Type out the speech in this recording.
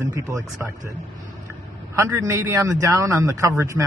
Than people expected. 180 on the down on the CoverageMap.